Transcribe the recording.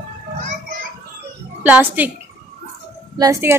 Plastic. Plastic.